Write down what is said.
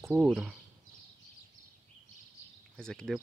Escuro. Mas aqui deu.